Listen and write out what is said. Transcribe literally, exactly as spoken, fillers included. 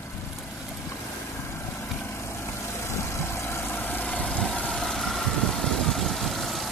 (no speech)